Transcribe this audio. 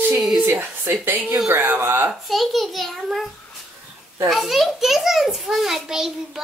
Cheese, yeah. Say thank you, Grandma. Thank you, Grandma. I think this one's for my baby.